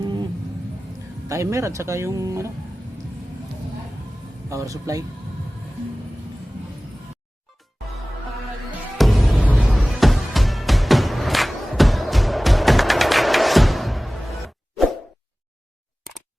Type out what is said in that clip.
Timer at saka yung ano, power supply.